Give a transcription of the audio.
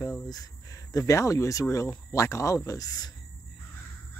Fellas, the value is real, like all of us.